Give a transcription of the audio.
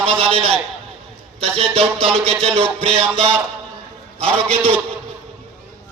जमा झालेला आहे. तसेच दौंड तालुक्याचे लोकप्रिय आमदार, आरोग्यदूत.